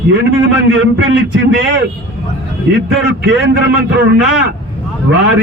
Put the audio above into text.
8 మంది ఎంపీలు ఇచ్చింది, ఇద్దరు కేంద్ర మంత్రులున్నా వారి.